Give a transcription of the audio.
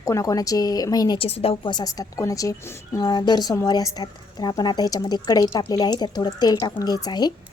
कोणाकोणाचे महिन्याचे सुद्धा उपवास असतात, कोणाचे दर सोमवारी असतात. तर आपण आता ह्याच्यामध्ये कढई तापलेली आहे, त्यात थोडं तेल टाकून घ्यायचं आहे.